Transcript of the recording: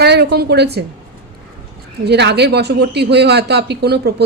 এরকম করেছে যে রাগের বশবর্তী হয়ে হয়তো আপনি কোনো।